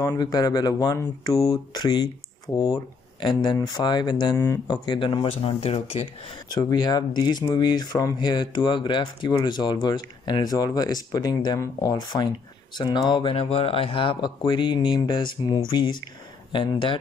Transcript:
John Wick Parabellum 1, 2, 3, 4, and then 5, and then okay, the numbers are not there. Okay, so we have these movies from here to our GraphQL resolvers, and resolver is putting them all fine. So now whenever I have a query named as movies, and that